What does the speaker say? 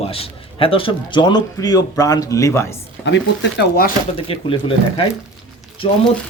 Wash. হ্যাঁ দর্শক, জনপ্রিয় ব্র্যান্ড লিভাইস। আমি প্রত্যেকটা ওয়াশ আপনাদেরকে খুলে খুলে দেখাই। চমৎকার।